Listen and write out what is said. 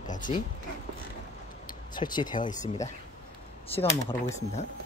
까지 설치되어 있습니다. 시동 한번 걸어보겠습니다.